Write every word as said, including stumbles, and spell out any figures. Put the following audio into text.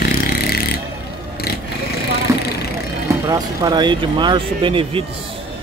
Um abraço para Edmárcio Benevides.